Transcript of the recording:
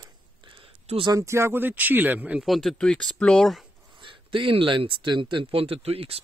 to Santiago de Chile and wanted to explore the inland and wanted to